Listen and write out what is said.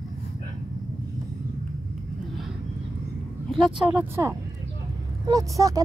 Latsa, latsa. Latsa.